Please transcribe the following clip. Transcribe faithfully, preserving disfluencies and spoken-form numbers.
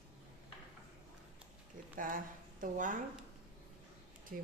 Kita tuang di